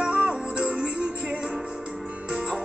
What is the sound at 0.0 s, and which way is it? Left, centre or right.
Music, right.